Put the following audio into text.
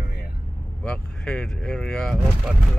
Area. Buckhead area of Atlanta.